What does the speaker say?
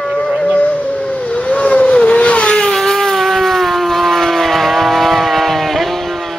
Right over in there.